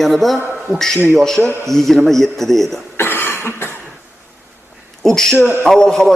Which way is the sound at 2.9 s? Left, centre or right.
Left.